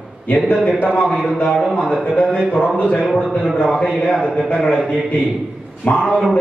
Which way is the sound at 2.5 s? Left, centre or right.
Left.